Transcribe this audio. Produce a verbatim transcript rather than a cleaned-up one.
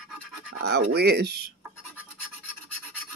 I wish.